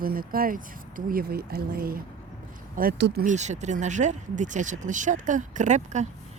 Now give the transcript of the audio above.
Виникають в Туєвій алеї. Але тут мій ще тренажер, дитяча площадка, крепка.